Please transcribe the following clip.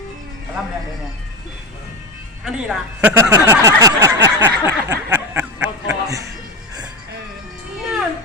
ลำเรื่องใดเนี่ย อันนี้ล่ะ งาน